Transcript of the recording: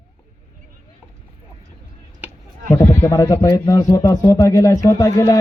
मोठा फटका मारायचा प्रयत्न, स्वतः स्वतः गेलाय, स्वतः गेलाय.